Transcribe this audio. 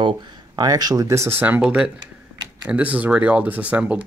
I actually disassembled it, and this is already all disassembled.